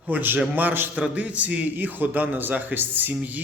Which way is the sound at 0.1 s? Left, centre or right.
Right.